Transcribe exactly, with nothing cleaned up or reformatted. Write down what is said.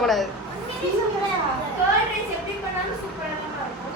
கூடாது. Curd rice எப்படி பண்ணாலும் சூப்பரா தான் இருக்கும்.